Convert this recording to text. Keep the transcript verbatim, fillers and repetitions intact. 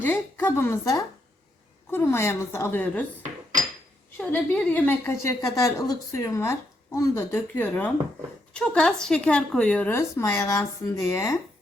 Kabımıza kuru mayamızı alıyoruz. Şöyle bir yemek kaşığı kadar ılık suyum var. Onu da döküyorum. Çok az şeker koyuyoruz mayalansın diye.